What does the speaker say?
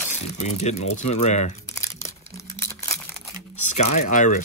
See if we can get an ultimate rare. Sky Iris.